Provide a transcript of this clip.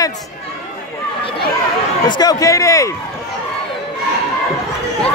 Let's go, Katie!